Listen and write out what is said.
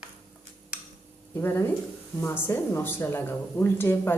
এবার আমি মাছে মশলা লাগাবো। উল্টে।